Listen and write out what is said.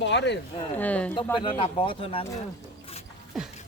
บอสดิ เออ ต้องเป็นระดับบอสเท่านั้นนะ